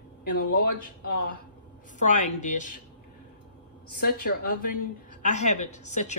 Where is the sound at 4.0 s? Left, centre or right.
Left.